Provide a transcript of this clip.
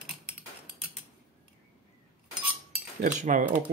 Pierwszy mały opór.